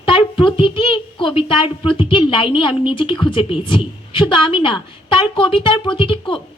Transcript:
তার প্রতিটি কবিতার প্রতিটি লাইনে আমি নিজেকে খুঁজে পেয়েছি। শুধু আমি না, তার কবিতার প্রতিটি